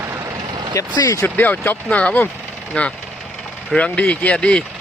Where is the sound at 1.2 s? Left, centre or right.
Left.